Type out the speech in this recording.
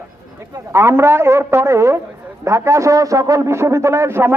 আমরা এরপরে ঢাকা সহ সকল বিশ্ববিদ্যালয়ের।